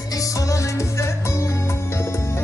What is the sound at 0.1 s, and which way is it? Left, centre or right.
Music, left.